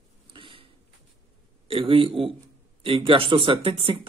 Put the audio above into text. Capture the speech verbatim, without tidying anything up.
Ele, o, ele gastou setenta e cinco.